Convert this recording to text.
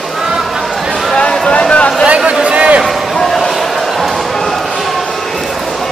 트라이앵글 조심!